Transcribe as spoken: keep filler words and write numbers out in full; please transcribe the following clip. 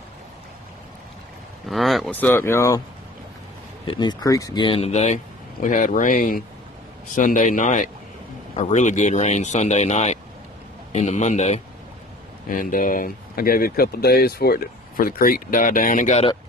All right, what's up, y'all? Hitting these creeks again today. We had rain Sunday night, a really good rain Sunday night into Monday, and uh, I gave it a couple days for it to, for the creek to die down. It got up.